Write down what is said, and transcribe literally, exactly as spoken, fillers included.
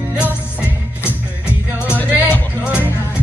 Lo sé, prohibido recordar.